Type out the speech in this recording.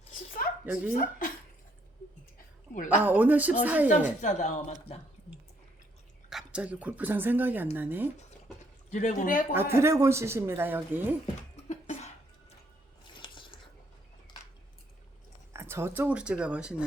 14? 여기. 몰라. 아, 오늘 14일. 13, 14다. 어, 맞다. 갑자기 골프장 생각이 안 나네. 드래곤. 드래곤. 아, 드래곤 시십니다, 여기. 아, 저쪽으로 찍어 멋있는.